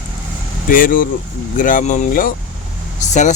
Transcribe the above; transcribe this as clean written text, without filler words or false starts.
పేరూరు గ్రామంలో.